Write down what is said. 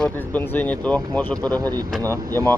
В бензині, то може перегоріти на Yamaha.